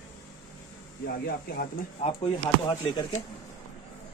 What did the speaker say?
ये आ गया आपके हाथ में, आपको ये हाथों हाथ लेकर के।